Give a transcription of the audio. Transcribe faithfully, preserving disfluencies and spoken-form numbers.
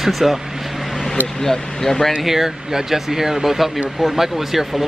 So, of course, we got, we got Brandon here, we got Jesse here. They both helped me record. Michael was here for a little.